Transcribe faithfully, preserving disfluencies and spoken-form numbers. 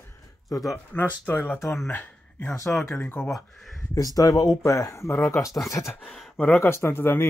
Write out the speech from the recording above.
Tota, nastoilla tonne. Ihan saakelin kova. Ja sitten aivan upea. Mä rakastan tätä. Mä rakastan tätä niin.